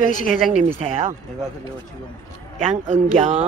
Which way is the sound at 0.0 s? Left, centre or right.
Left.